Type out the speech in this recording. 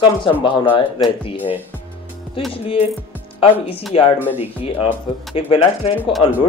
कम संभावनाएं रहती है। तो इसलिए अब इसी यार्ड में देखिए आप एक बेलास्ट ट्रेन को अनलोड।